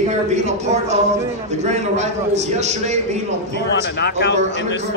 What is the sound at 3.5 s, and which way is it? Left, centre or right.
A man's voice, left.